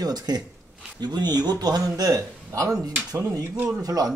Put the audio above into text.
어떻게 이분이 이것도 하는데 저는 이거를 별로 안.